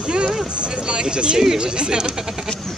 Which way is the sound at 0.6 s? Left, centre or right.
Right.